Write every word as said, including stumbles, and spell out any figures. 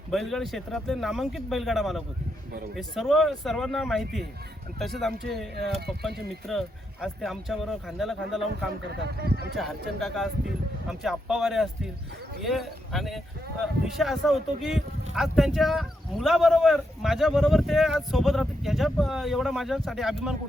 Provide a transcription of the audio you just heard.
बैलगाडी क्षेत्रातले नामांकित बैलगाडा मालक होते. बरोबर. हे सर्व सर्वांना माहिती आहे. आणि तसेच आमचे अ, पप्पांचे मित्र आज ते आमच्याबरोबर खांद्याला खांदा लावून काम करतात. आमचे हरचंद काका असतील, आमचे आप्पावारे असतील हे. आणि अ, विषय असा होतो की आज त्यांच्या मुलाबरोबर, माझ्याबरोबर ते आज सोबत राहतात. ह्याच्या अ, एवढा माझ्यासाठी अभिमान.